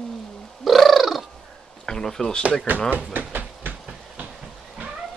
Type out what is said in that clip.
I don't know if it'll stick or not, but.